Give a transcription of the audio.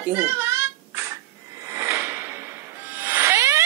हूँ।